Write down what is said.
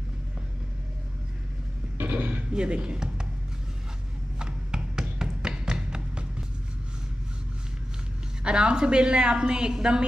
ये देखें, आराम से बेलना है आपने, एकदम।